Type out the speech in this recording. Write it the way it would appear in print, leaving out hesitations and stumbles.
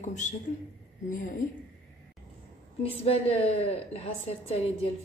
لكم الشكل النهائي. بالنسبة للعصير الثاني ديال.